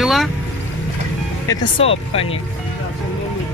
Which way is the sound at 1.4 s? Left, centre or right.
Centre.